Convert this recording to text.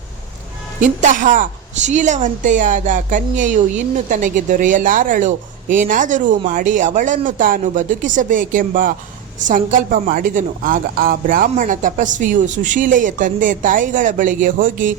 ಇಂತಹ ಶೀಲವಂತೆಯಾದ ಕನ್ಯೆಯು ಇನ್ನು ತನಗೆ ದೊರೆಯಲಾರಳು. ಏನಾದರೂ ಮಾಡಿ ಅವಳನ್ನು ತಾನು ಬದುಕಿಸಬೇಕೆಂಬ ಸಂಕಲ್ಪ ಮಾಡಿದನು. ಆಗ ಆ ಬ್ರಾಹ್ಮಣ ತಪಸ್ವಿಯು ಸುಶೀಲೆಯ ತಂದೆ ತಾಯಿಗಳ ಬಳಿಗೆ ಹೋಗಿ.